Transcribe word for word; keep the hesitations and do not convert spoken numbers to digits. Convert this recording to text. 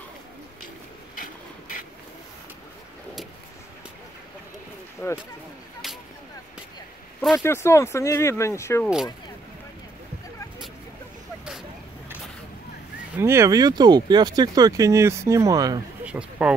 Здрасте. Против солнца не видно ничего. Не, в YouTube. Я в ТикТоке не снимаю. Сейчас паузу.